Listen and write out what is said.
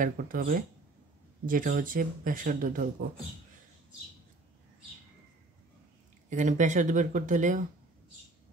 বের করতে হবে, যেটা হচ্ছে ব্যাসার্ধ দৈর্ঘ্য। এখানে ব্যাসার্ধ বের করতে হলে।